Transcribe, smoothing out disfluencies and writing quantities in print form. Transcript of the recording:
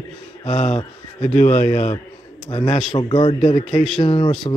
They do a National Guard dedication with some